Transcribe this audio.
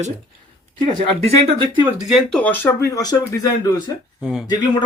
ঠিক আছে। আর ডিজাইনটা দেখতেই পাচ্ছি, ডিজাইন তো অস্বাভাবিক অস্বাভাবিক ডিজাইন রয়েছে, যেগুলো।